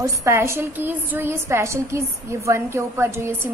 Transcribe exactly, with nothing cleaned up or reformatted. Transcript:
और special keys, जो ये स्पेशल कीज, ये वन के ऊपर जो ये।